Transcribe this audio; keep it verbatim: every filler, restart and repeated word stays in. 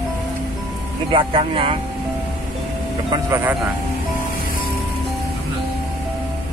Ini belakangnya, depan sebelah sana.